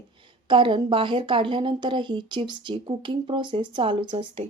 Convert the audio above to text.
कारण बाहेर काढल्यानंतरही चिप्सची कुकिंग प्रोसेस चालूच असते.